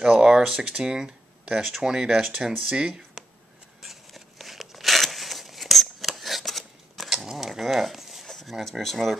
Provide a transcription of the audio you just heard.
LR16-20-10C. Oh, look at that. Reminds me of some other